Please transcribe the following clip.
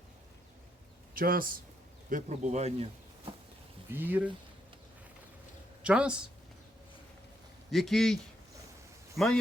Час випробування віри, час, який має